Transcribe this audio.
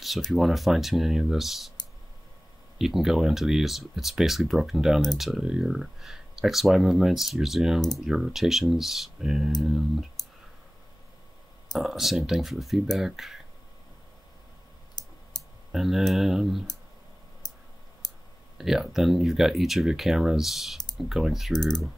So if you want to fine tune any of this, you can go into these. It's basically broken down into your XY movements, your zoom, your rotations, and same thing for the feedback. And then, yeah, then you've got each of your cameras going through.